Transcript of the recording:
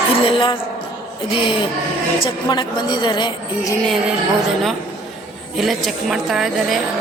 ಇಲ್ಲೆಲ್ಲ ಇದು ಚೆಕ್ ಮಾಡಕ್ ಬಂದಿದ್ದಾರೆ. ಇಂಜಿನಿಯರ್ ಇರ್ಬೋದೇನೋ, ಎಲ್ಲ ಚೆಕ್ ಮಾಡ್ತಾ ಇದ್ದಾರೆ.